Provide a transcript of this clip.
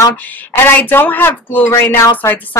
And I don't have glue right now, so I decided